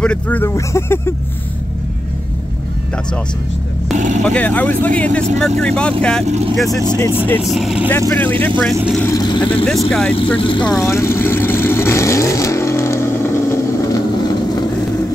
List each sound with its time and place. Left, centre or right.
0.0 s speech: centre
3.9 s speech: right
4.2 s speech: centre
8.7 s speech: centre
9.0 s speech: centre
9.7 s speech: centre
10.1 s speech: left
10.8 s vehicle: centre